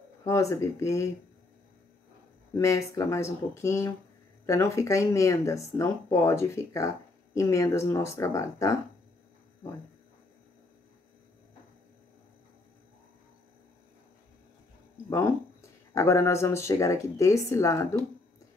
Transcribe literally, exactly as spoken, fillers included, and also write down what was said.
Rosa bebê. Mescla mais um pouquinho, pra não ficar emendas. Não pode ficar emendas no nosso trabalho, tá? Olha. Bom, agora nós vamos chegar aqui desse lado.